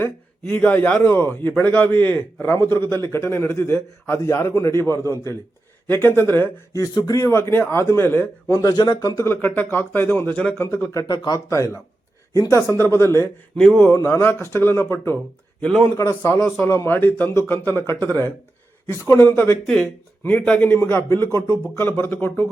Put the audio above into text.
ಈಗ ಯಾರು ಈ ಬೆಳಗಾವಿ ರಾಮದುರ್ಗದಲ್ಲಿ ಘಟನೆ ನಡೆದಿದೆ, ಅದು ಯಾರಿಗೂ ನಡೀಬಾರ್ದು ಅಂತೇಳಿ. ಯಾಕೆಂತಂದ್ರೆ ಈ ಸುಗ್ರೀವಾಜ್ಞೆ ಆದಮೇಲೆ ಒಂದಷ್ಟು ಜನ ಕಂತುಗಳು ಕಟ್ಟಕ್ ಆಗ್ತಾ ಇದೆ, ಒಂದಷ್ಟು ಜನ ಕಂತುಗಳು ಕಟ್ಟಕ್ ಆಗ್ತಾ ಇಲ್ಲ. ಇಂಥ ಸಂದರ್ಭದಲ್ಲಿ ನೀವು ನಾನಾ ಕಷ್ಟಗಳನ್ನು ಪಟ್ಟು ಎಲ್ಲೋ ಒಂದು ಕಡೆ ಸಾಲ ಸಾಲ ಮಾಡಿ ತಂದು ಕಂತನ್ನು ಕಟ್ಟಿದ್ರೆ, ಇಸ್ಕೊಂಡಿರೋಂಥ ವ್ಯಕ್ತಿ ನೀಟಾಗಿ ನಿಮಗೆ ಆ ಬಿಲ್ ಕೊಟ್ಟು, ಬುಕ್ಕಲ್ಲಿ ಬರೆದು ಕೊಟ್ಟು.